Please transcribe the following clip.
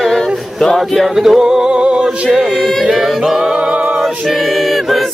Так як душі є наші.